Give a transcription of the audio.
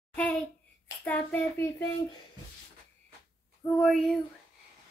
Hey, stop everything. Who are you?